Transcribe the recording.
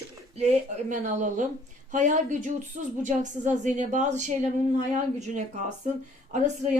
Şöyle hemen alalım. Hayal gücü uçsuz bucaksız hazine. Bazı şeyler onun hayal gücüne kalsın. Ara sıra.